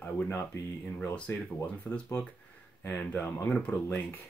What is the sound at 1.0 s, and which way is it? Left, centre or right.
Speech, left.